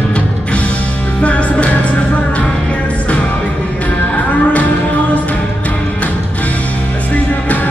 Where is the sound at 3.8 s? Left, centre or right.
Left.